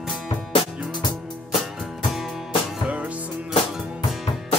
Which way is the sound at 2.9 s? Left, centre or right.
Right.